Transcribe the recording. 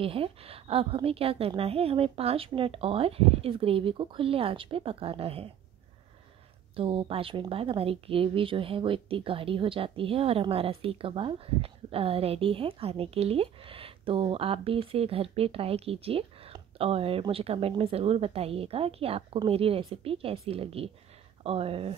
है। अब हमें क्या करना है, हमें 5 मिनट और इस ग्रेवी को खुले आंच पे पकाना है। तो 5 मिनट बाद हमारी ग्रेवी जो है वो इतनी गाढ़ी हो जाती है और हमारा सीख कबाब रेडी है खाने के लिए। तो आप भी इसे घर पे ट्राई कीजिए और मुझे कमेंट में ज़रूर बताइएगा कि आपको मेरी रेसिपी कैसी लगी। और।